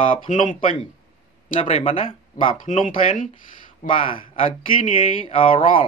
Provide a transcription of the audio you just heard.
ភ្នំពេញណាប្រិយមិត្តណាបាទភ្នំពេញបាទគីនីរ៉ល។